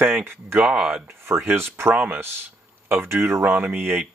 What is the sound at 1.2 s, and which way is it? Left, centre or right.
Speech, right.